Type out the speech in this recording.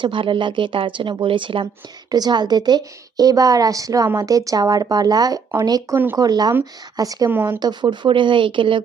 ভালো লাগে, তার জন্য বলেছিলাম একটু ঝাল দিতে। এবার আসলো আমাদের যাওয়ার পালা। অনেকক্ষণ ঘুরলাম, আজকে মন তো ফুরফুরে হয়ে গেলে।